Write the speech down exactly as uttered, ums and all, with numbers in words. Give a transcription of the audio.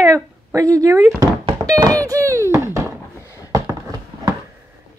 What are you doing? D D T!